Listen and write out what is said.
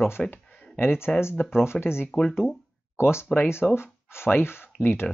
Profit, and it says the profit is equal to cost price of 5 liters.